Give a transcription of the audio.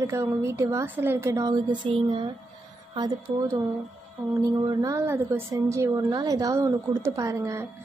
இருக்க உங்கள் வீட்டு வாசலில் இருக்க டாகுக்கு செய்யுங்க, அது போதும். நீங்கள் ஒரு நாள் அதுக்கு செஞ்சு ஒரு நாள் ஏதாவது ஒன்று கொடுத்து பாருங்கள்.